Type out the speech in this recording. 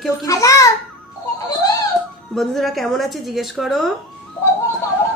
কেউ কি বন্ধুরা কেমন আছে জিজ্ঞেস করো।